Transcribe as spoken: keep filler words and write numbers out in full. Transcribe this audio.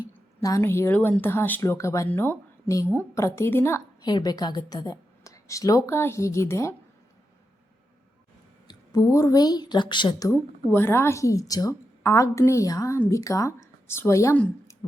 ನಾನು ಹೇಳುವಂತಹ ಶ್ಲೋಕವನ್ನು ನೀವು ಪ್ರತಿದಿನ ಹೇಳಬೇಕಾಗುತ್ತದೆ. ಶ್ಲೋಕ ಹೀಗಿದೆ: ಪೂರ್ವೇ ರಕ್ಷತು ವರಾಹಿ ಚ ಆಗ್ನೇಯಾಂಬಿಕಾ ಸ್ವಯಂ.